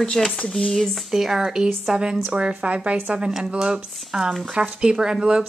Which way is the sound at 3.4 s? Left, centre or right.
Right.